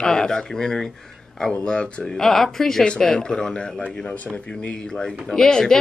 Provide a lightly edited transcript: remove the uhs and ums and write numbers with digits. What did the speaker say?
Your documentary, I would love to. You know, I appreciate give some input on that. Like, you know what I'm saying, if you need, like, you know, yeah, like, say for